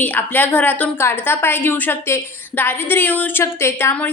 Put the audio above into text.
आपल्या घरातून काढता पाय घेऊ शकते, दारिद्र्य येऊ शकते. त्यामुळे.